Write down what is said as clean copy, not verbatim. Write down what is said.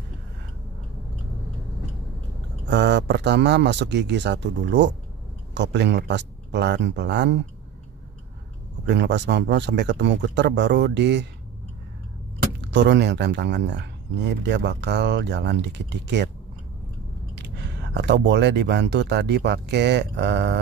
Pertama masuk gigi satu dulu, kopling lepas pelan-pelan, kopling lepas pelan-pelan sampai ketemu getar, baru diturunin rem tangannya. Ini dia bakal jalan dikit-dikit. Atau boleh dibantu tadi pakai